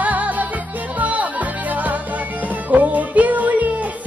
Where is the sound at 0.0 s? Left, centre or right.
Right.